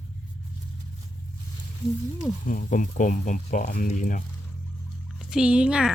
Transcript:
หัวกลมๆ ปอมๆ ดีเนาะ สีงา